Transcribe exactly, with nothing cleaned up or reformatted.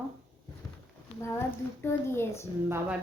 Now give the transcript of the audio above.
বাবা দুটো দিয়েছে। বাবা।